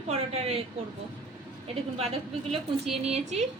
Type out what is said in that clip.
পরোটা করব। এই দেখুন বাঁধাকপিগুলো কুচিয়ে নিয়েছি।